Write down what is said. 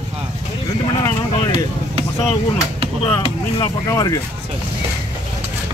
2 மணி நேரம் ஆனாலும் கவலை கிடையாது. மசாலா ஊறணும். சூப்பராக மீன்லாம் பக்காவாக இருக்குது. சரி.